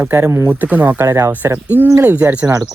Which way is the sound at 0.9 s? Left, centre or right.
Right.